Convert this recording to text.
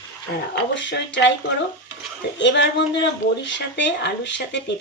তারা অবশ্যই ট্রাই করো। তো এবার বন্ধুরা বড়ির সাথে আলুর সাথে পেঁপে।